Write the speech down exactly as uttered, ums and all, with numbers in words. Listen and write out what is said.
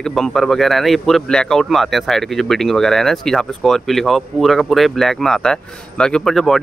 Bumper वगैरह है ना, ये पूरे ब्लैकआउट में आते हैं। साइड की जो बिल्डिंग वगैरह है ना इसकी, जहाँ पे स्कॉर्पियो लिखा हुआ पूरा का पूरा ये ब्लैक में आता है। बाकी ऊपर जो बॉडी।